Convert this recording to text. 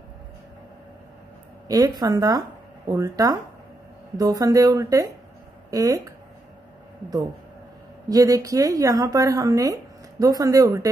एक फंदा उल्टा, दो फंदे उल्टे, एक, दो। ये देखिए यहाँ पर हमने दो फंदे उल्टे।